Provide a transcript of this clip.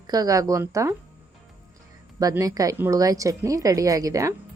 ಚಿಕ್ಕಗಾಗುವಂಥ ಬದನೆಕಾಯಿ ಮುಳುಗಾಯಿ ಚಟ್ನಿ ರೆಡಿಯಾಗಿದೆ.